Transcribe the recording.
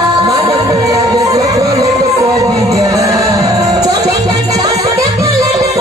मांगत। चौमिन चाट के।